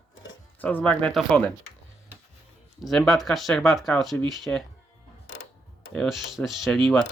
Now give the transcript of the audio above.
Co z magnetofonem? Zębatka, szczerbatka oczywiście już zestrzeliła.